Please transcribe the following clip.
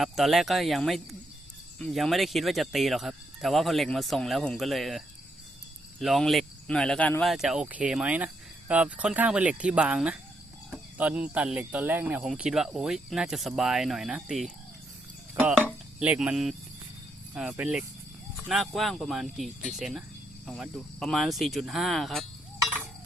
ครับตอนแรกก็ยังไม่ได้คิดว่าจะตีหรอกครับ แต่ว่าพอเหล็กมาส่งแล้วผมก็เลย ลองเหล็กหน่อยแล้วกันว่าจะโอเคไหมนะก็ค่อนข้างเป็นเหล็กที่บางนะ ตอนตัดเหล็กตอนแรกเนี่ยผมคิดว่าโอ๊ยน่าจะสบายหน่อยนะตี ก็เหล็กมัน เป็นเหล็ก หน้ากว้างประมาณกี่เซนนะลองวัดดูประมาณ 4.5 ครับ